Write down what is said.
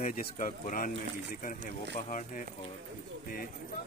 है जिसका कुरान में भी जिक्र है वो पहाड़ है और इसमें।